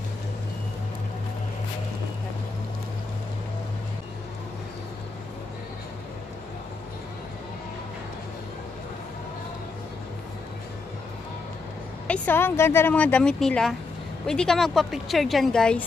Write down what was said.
Guys, so ang ganda ng mga damit nila. Pwede ka magpa-picture dyan, guys.